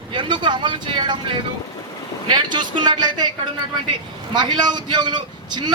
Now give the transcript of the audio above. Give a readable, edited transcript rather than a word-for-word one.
ఎందుకు అమలు చేయడం లేదు? నేడు చూసుకున్నట్లయితే ఇక్కడ ఉన్నటువంటి మహిళా ఉద్యోగులు చిన్న